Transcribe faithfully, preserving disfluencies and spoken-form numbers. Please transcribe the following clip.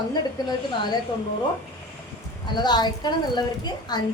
വന്നെടുക്കുന്നവർക്ക് നാല് തൊണ്ണൂറും അല്ലാതെ അയക്കണം എന്നുള്ളവർക്ക് അഞ്ച്.